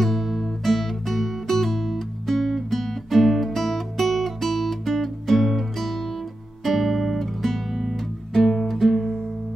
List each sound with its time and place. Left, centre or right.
0.0 s music: centre